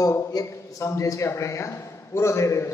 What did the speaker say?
એક સમ જે છે આપણે અહીંયા પૂરો થઈ રહ્યો છે.